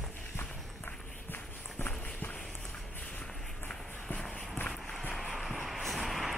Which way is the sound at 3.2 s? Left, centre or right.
Centre.